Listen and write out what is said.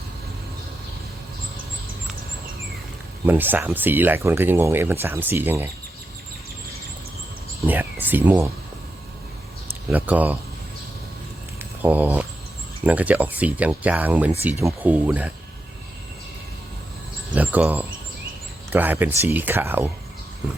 มันสามสีหลายคนก็จะงงเอ๊ะมันสามสียังไง เนี่ยสีม่วง แล้วก็ พอ นั่นก็จะออกสีจางๆ เหมือนสีชมพูนะฮะ แล้วก็ กลายเป็นสีขาว